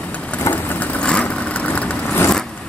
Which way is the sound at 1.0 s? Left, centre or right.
Centre.